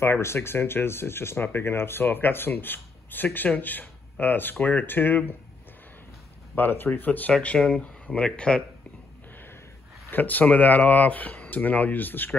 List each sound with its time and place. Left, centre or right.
0.0 s speech: left
6.5 s speech: left
7.6 s speech: left
10.1 s speech: left